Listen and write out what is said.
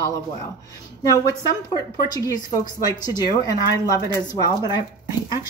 Olive oil. Now, what some Portuguese folks like to do, and I love it as well, but I actually